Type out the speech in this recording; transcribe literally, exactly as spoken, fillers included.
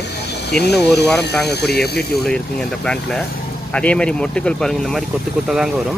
இன்னும் ஒரு வாரம் தாங்கக்கூடிய எபிலிட்டி உள்ள இருக்குங்க இந்த பிளான்ட்டில். அதே மாதிரி மொட்டுக்கள் பாருங்கள், இந்த மாதிரி கொத்து கொத்தாதாங்க வரும்.